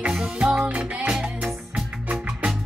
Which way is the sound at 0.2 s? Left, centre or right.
Centre.